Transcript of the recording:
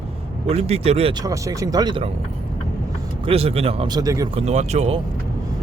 올림픽대로에 차가 쌩쌩 달리더라고. 그래서 그냥 암사대교를 건너왔죠.